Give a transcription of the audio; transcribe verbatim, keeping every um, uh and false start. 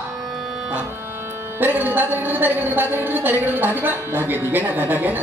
तरी धा तिकडा धागे धिगेना धा धागे.